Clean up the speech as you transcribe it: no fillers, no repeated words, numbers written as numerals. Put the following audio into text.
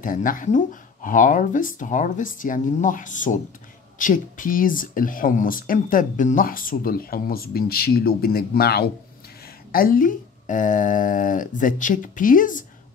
نحن، harvest، harvest يعني نحصد، chickpeas الحمص. إمتى بنحصد الحمص؟ بنشيله، بنجمعه. قال لي the chickpeas.